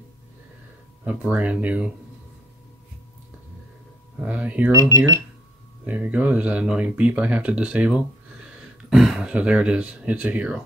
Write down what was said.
A brand new hero here. There you go. There's that annoying beep I have to disable. So there it is. It's a hero.